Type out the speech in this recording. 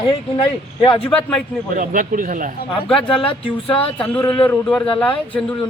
आहे की नाही हे अजिबात माहीत नाही पडलं. अपघात कुठे झाला? अपघात झाला तिवसा चांदूर रेल्वे रोडवर झाला आहे, शेंदूर.